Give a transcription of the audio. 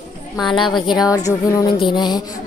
माला वगैरह और जो भी उन्होंने देना है।